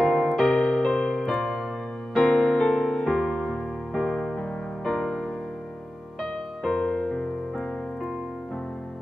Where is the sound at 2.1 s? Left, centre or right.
Centre.